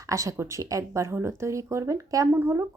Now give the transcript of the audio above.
আশা করছি একবার হলো তৈরি করবেন। কেমন হলো?